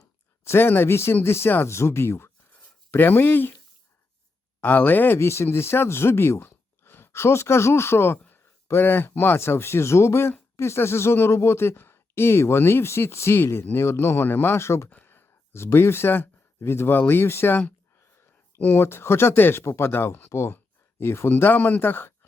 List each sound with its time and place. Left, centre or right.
0.4 s speech: left
4.6 s speech: left
14.8 s speech: left